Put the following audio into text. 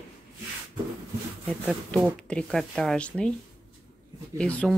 Это топ трикотажный.